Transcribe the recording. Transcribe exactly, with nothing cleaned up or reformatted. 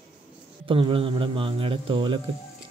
അപ്പോൾ നമ്മൾ നമ്മുടെ മാങ്ങയുടെ തോലൊക്കെ